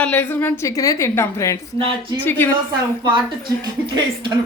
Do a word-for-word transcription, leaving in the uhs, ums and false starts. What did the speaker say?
లేదు కానీ చికెనే తింటాం ఫ్రెండ్స్. నా జీవితంలో సగం పార్ట్ చికెన్ కే ఇస్తాను.